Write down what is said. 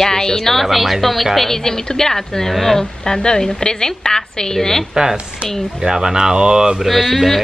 E aí, nossa, a gente ficou muito feliz e muito grato, né, amor? Tá doido? Presentaço aí, né? Presentaço. Sim. Gravar na obra, vai ser bem